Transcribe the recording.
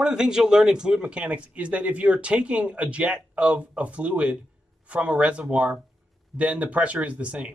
One of the things you'll learn in fluid mechanics is that if you're taking a jet of a fluid from a reservoir, then the pressure is the same.